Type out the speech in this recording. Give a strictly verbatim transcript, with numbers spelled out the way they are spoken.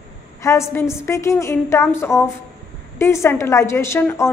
has been speaking in terms of decentralization or.